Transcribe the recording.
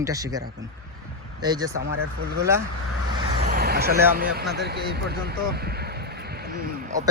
শিখে রাখুন। এই যে সামারের ফুলগুলা, আসলে আমি আপনাদেরকে এই পর্যন্ত।